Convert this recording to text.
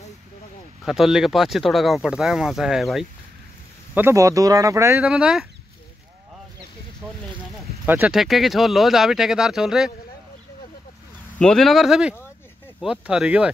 खतौली के पास चितौड़ा गांव पड़ता है, वहाँ से है भाई। मतलब बहुत दूर आना पड़ा है जी तुम्हें तो। अच्छा ठेके की छोड़ लो, जहाँ भी ठेकेदार छोड़ रहे। मोदी नगर से भी वो थारी के भाई।